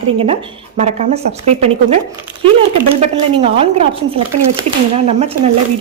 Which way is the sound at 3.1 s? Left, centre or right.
Centre.